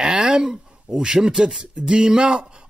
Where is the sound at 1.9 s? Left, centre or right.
Centre.